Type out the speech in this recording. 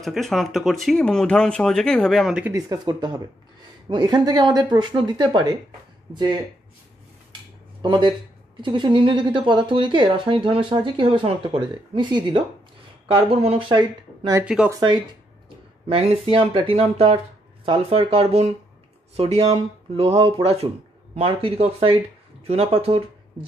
পদার্থকে শনাক্ত করছি এবং উদাহরণ সহযোগে এইভাবে আমাদেরকে ডিসকাস করতে হবে। এবং এখান থেকে আমাদের প্রশ্ন দিতে পারে যে তোমাদের কিছু কিছু নিম্নলিখিত পদার্থগুলিকে রাসায়নিক ধর্মের সাহায্যে কীভাবে শনাক্ত করা যায়। মিশিয়ে দিল carbon monoxide, nitric oxide, magnesium, platinum তার, sulphur, carbon, sodium, লোহা ও পোড়াচুন, মার্কুরিক অক্সাইড, চুনাপাথর।